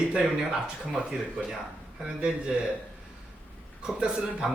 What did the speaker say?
데이터 용량을 압축하면 어떻게 될 거냐 하는데 이제 컴퓨터 쓰는.